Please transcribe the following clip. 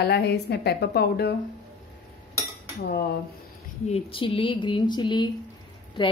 डाला है इसमें पेपर पाउडर, ये chilli, green chilli, red.